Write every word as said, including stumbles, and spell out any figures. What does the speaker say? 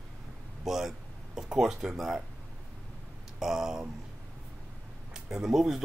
But of course they're not. Um, and the movie's